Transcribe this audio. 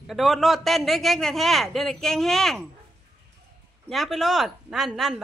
กระโดดโลดเต้นได้เก่งแท้ๆ เดี๋ยวนี้เก่งแฮง ย่างไปโลด นั่น นั่น